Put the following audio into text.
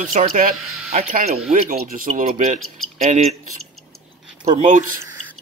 Start that, I kind of wiggle just a little bit, and it promotes.